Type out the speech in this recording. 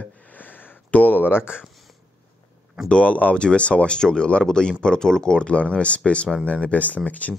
Doğal olarak doğal avcı ve savaşçı oluyorlar. Bu da imparatorluk ordularını ve Space Marine'lerini beslemek için.